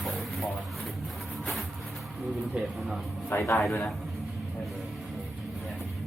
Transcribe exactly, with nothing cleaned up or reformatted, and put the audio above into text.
โอ้พอ มีวินเทจแน่นอน ใส่ได้ด้วยนะ ใช่เลยเนี่ย